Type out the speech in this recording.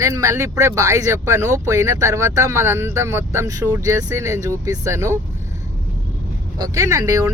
నేను మళ్ళీ ఇప్పుడే బాయ్ చెప్పాను, పోయిన తర్వాత మాదంతా మొత్తం షూట్ చేసి నేను చూపిస్తాను. ఓకేనండి.